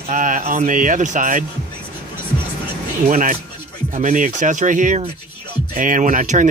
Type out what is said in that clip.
On the other side, when I'm in the accessory here, and when I turn